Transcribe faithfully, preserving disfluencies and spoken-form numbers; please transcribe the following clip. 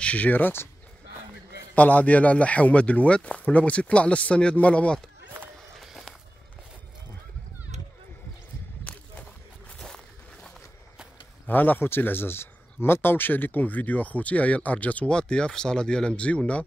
الشجيرات، الطلعة ديالها على حومه د الواد، ولا بغيتي تطلع على الثانية د مالعباط. هانا خوتي العزاز، ما نطولش عليكم الفيديو اخوتي. هي الأرض جات واطية في صاله ديالها مزيونه.